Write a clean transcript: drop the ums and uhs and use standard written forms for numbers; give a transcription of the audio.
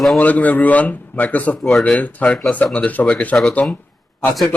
আসসালামু আলাইকুম everyone, Microsoft ওয়ার্ডের থার্ড ক্লাসে আপনাদের সবাইকে স্বাগতম। আজকের।